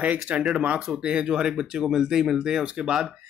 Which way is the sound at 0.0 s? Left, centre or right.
Right.